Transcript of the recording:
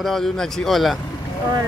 De una chica. Hola. Hola.